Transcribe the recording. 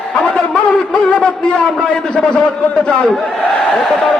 আমাদের মানবিক মূল্যবোধ নিয়ে আমরা এদেশে বসবাস করতে চাই। একতার।